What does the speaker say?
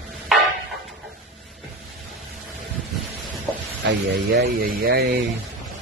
Ay, ay, ay, ay, ay.